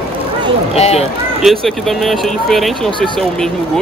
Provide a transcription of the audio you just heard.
Aqui, ó. E esse aqui também achei diferente, não sei se é o mesmo gosto.